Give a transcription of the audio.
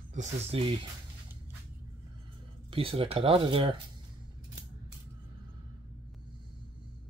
This is the piece that I cut out of there.